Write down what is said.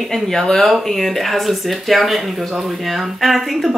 And yellow, and it has a zip down it and it goes all the way down. And I think the